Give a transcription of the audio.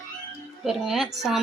பாருங்க.